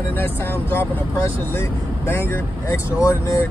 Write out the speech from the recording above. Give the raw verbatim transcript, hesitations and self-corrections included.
The next time I'm dropping a pressure lit banger, extraordinary.